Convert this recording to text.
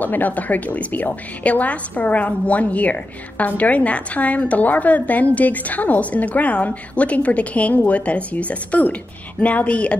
Of the Hercules beetle. It lasts for around 1 year. During that time, the larva then digs tunnels in the ground looking for decaying wood that is used as food. Now, the